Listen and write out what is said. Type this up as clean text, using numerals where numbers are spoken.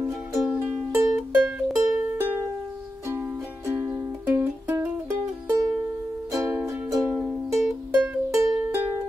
(no speech)